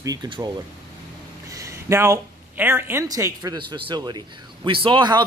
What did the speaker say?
Speed controller. Now, air intake for this facility. We saw how